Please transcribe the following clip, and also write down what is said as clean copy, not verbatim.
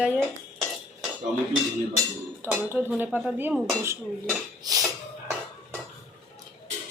Tomato ধনে পাতা। Tomato ধনে পাতা দিয়ে মুগের সবজি।